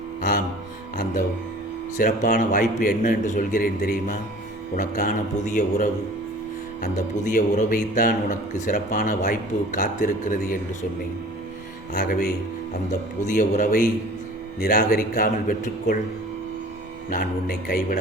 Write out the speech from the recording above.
ஆம், அந்த சிறப்பான வாய்ப்பு என்ன என்று சொல்கிறேன் தெரியுமா? உனக்கான புதிய உறவு. அந்த புதிய உறவைத்தான் உனக்கு சிறப்பான வாய்ப்பு காத்திருக்கிறது என்று சொன்னேன். ஆகவே அந்த புதிய உறவை நிராகரிக்காமல் பெற்றுக்கொள். நான் உன்னை கைவிட.